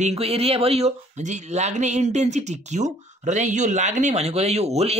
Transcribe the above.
रिङको एरियाभरि हो। भनेपछि लाग्ने इन्टेन्सिटी क्यू र चाहिँ यो लाग्ने भनेको चाहिँ यो होल।